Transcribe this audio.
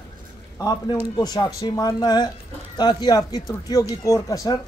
आपने उनको साक्षी मानना है ताकि आपकी त्रुटियों की कोर कसर।